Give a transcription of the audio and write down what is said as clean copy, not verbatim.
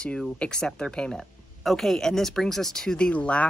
to accept their payment. Okay, and this brings us to the last